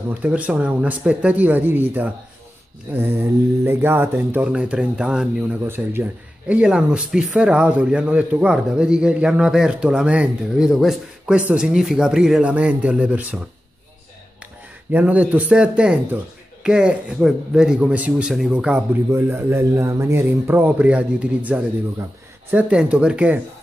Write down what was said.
Molte persone hanno un'aspettativa di vita legata intorno ai 30 anni, una cosa del genere, e gliel'hanno spifferato, gli hanno detto guarda, vedi che gli hanno aperto la mente, capito? Questo significa aprire la mente alle persone. Gli hanno detto stai attento, che poi vedi come si usano i vocaboli, poi la maniera impropria di utilizzare dei vocaboli. Stai attento perché